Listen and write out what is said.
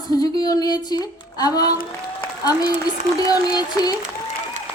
সুজুকিও নিয়েছি এবং আমি স্কুটিও নিয়েছি।